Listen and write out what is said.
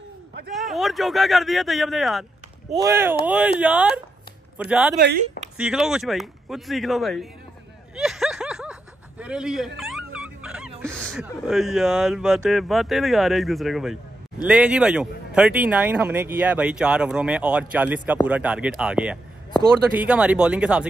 और चौका कर दिया तैयब ने यार। ओए ओए यार फरजाद भाई सीख लो कुछ भाई, कुछ सीख लो भाई। तेरे लिए। यार बातें बातें लगा रहे हैं एक दूसरे को भाई। ले जी भाइयों 39 हमने किया है भाई 4 ओवरों में और 40 का पूरा टारगेट आ गया है। स्कोर तो ठीक है हमारी बॉलिंग के हिसाब से।